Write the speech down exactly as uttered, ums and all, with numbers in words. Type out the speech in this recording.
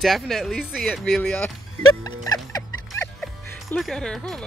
Definitely see it, Melia. Yeah. Look at her. Hold on.